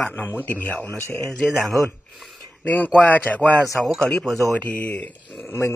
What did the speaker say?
Bạn nào muốn tìm hiểu nó sẽ dễ dàng hơn. Nên trải qua 6 clip vừa rồi thì mình.